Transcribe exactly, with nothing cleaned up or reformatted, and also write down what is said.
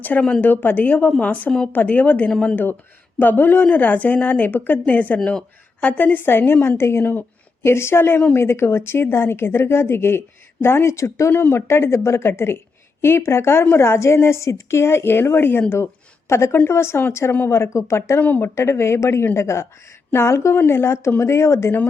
సంవత్సరమందు పదియవ మాసము పదియవ దినమందు బబులోను రాజైన నెబుకద్నెజరును అతని సైన్యమంతయును యెరూషలేము మీదకి వచ్చి దానికెదురుగా దిగి దాని చుట్టూను ముట్టడి దిబ్బలు కట్టిరి. ఈ ప్రకారము రాజైన సిద్కియా ఏలుబడియందు పదకొండవ సంవత్సరము వరకు పట్టణము ముట్టడి వేయబడి ఉండగా, నాలుగవ నెల తొమ్మిదవ దినము.